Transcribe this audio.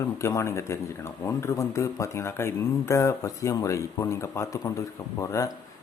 முக்கியமாக நீங்கள் தெரிஞ்சுக்கணும். ஒன்று வந்து பார்த்தீங்கன்னாக்கா, இந்த வசிய முறை இப்போ நீங்கள் பார்த்து கொண்டு இருக்க போகிற